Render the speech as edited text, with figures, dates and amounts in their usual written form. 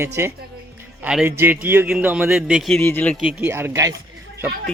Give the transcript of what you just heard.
আর এই জেটিও কিন্তু আমাদের দেখিয়ে দিয়েছিল কি কি। আর গাইস সব।